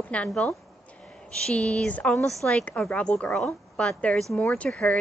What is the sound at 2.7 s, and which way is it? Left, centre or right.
Speech, left.